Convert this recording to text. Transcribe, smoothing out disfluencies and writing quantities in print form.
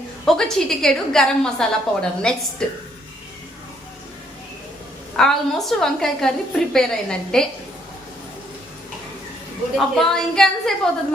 ఒక చిటికెడు garam masala powder. Next almost వంకాయ కర్రీ ప్రిపేర్ అయినట్టే. అబ్బా, ఇంకా ఎంతసేపు అవుతుంది?